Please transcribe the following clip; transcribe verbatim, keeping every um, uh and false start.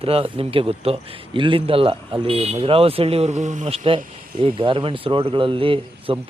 ನಿಮಗೆ ಗೊತ್ತು, ಇಲ್ಲಿಂದಲ್ಲ, ಅಲ್ಲಿ ಮಜರಾವಸಳ್ಳಿವರೆಗೂ ಅಷ್ಟೇ ಈ ಗಾರ್ಮೆಂಟ್ಸ್ ರೋಡ್ಗಳಲ್ಲಿ ಸಂಪೂರ್ಣ.